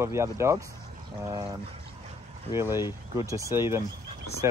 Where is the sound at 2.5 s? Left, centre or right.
Centre.